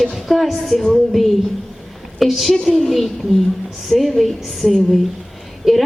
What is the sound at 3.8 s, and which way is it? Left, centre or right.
Speech, centre.